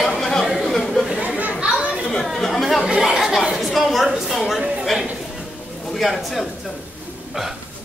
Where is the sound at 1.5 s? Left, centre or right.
Right.